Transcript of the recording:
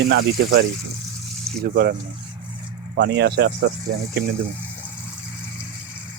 না দিতে পারি কিছু করার নেই, পানি আসে আস্তে আস্তে, আমি কেমনে দেবো?